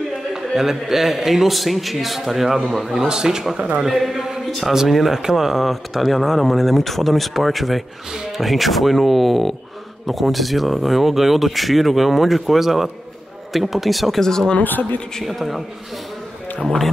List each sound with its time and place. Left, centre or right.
0.6 s speech: centre
3.1 s a man's voice: centre
14.6 s speech: left
15.2 s speech: centre